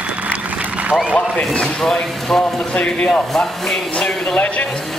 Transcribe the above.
Hot lapping straight from the TVR back into the Legend.